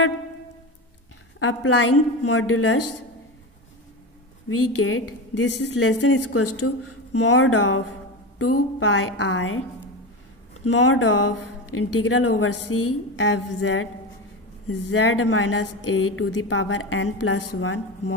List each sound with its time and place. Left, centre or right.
1.4 s a woman's voice: left
4.5 s a woman's voice: left
10.6 s speech: left